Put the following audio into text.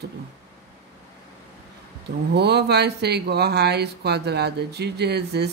Então, ρ vai ser igual a raiz quadrada de 16.